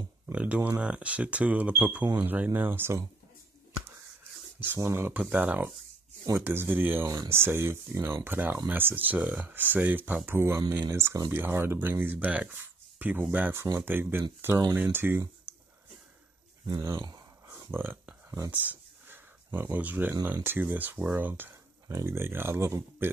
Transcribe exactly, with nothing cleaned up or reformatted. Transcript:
They're doing that shit to the Papuans right now. So I just wanted to put that out with this video and save, you know, put out a message to save Papua. I mean, it's gonna be hard to bring these back people back from what they've been thrown into, you know, but that's what was written unto this world. Maybe they got a little bit.